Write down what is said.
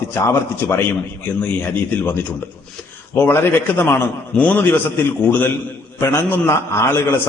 ആവർത്തിച്ച് പറയും എന്ന് ഈ ഹദീസിൽ വന്നിട്ടുണ്ട്. അപ്പോൾ വളരെ വ്യക്തമാണ്, 3 ദിവസത്തിൽ കൂടുതൽ പിണങ്ങുന്ന ആളുകളെ.